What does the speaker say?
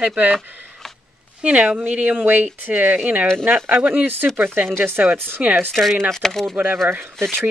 Type of, you know, medium weight to, you know, not, I wouldn't use super thin, just so it's, you know, sturdy enough to hold whatever the treat.